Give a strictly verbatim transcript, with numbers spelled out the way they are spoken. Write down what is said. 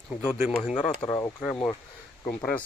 До димогенератора окремо компресор.